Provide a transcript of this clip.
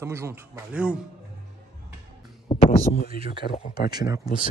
Tamo junto. Valeu! No próximo vídeo eu quero compartilhar com vocês.